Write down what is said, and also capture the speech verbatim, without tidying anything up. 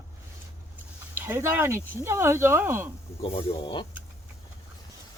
달달하니 진짜 맛있어. 그니까 말이야.